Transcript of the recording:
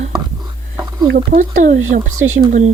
이거 포스터 없으신 분.